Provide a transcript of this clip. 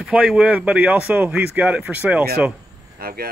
To play with, but he's got it for sale. So I've got.